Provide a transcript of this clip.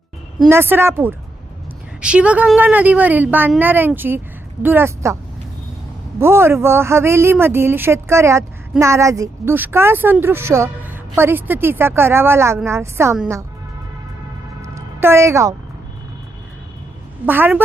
नसरापूर शिवगंगा नदीवरील बांधाऱ्यांची दुरवस्था, भोर व हवेलीमधील शेतकऱ्यात नाराजी, दुष्काळसदृश परिस्थितीचा करावा लागणार सामना. तळेगाव.